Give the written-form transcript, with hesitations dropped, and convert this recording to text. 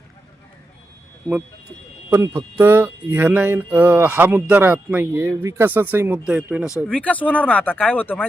मग पण फक्त ह्या नाही, हा मुद्दा राहत नाहीये, विकासाचाही मुद्दा येतोय ना साहेब. विकास होणार ना. आता काय होतं माहिती?